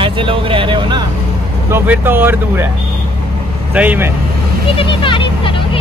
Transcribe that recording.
ऐसे लोग रह रहे हो ना तो फिर तो और दूर है सही में। कितनी तारीफ करोगे?